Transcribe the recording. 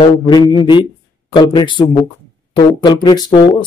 Bringing the culprits to book. तो culprits को